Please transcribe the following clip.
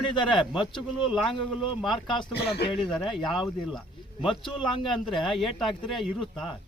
ಹೇಳಿದ್ದಾರೆ ಮಚ್ಚುಗಳು, ಲಾಂಗಗಳು, ಮಾರ್ಕಾಸ್ತುಗಳು ಅಂತ ಹೇಳಿದ್ದಾರೆ, ಯಾವುದಿಲ್ಲ. ಮಚ್ಚು ಲಾಂಗ ಅಂದರೆ ಏಟಾಗ್ತರೆ ಇರುತ್ತಾ?